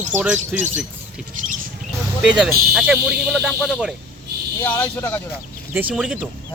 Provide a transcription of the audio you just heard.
4836। ঠিক আছে, পেয়ে যাবে। আচ্ছা, মুরগিগুলোর দাম কত করে? এই 250 টাকা জোড়া। দেশি মুরগি তো?